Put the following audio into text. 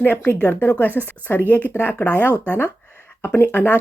अपनी गर्दन को ऐसे सरिये की तरह अकड़ाया होता है ना, अपनी अना।